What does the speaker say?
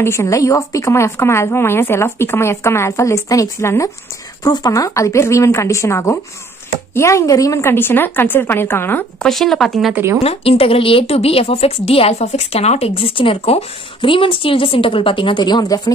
கண்டிஷன்ல u of p comma f comma alpha minus L of p comma f comma alpha less than epsilon proof பண்ணா அது பேர் Riemann condition ஆகும். ஏன் இங்க ரீமன் கண்டிஷனை கன்சிடர் பண்ணிருக்காங்கன்னா, கொஸ்டின்ல பாத்தீங்கன்னா தெரியும், integral a to b f of x d alpha of x cannot எக்ஸிஸ்ட்னு இருக்கும். Riemann Stieltjes integral பாத்தீங்கன்னா தெரியும், அந்த.